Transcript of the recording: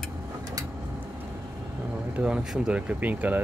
এটা অনেক সুন্দর একটা পিঙ্ক কালার।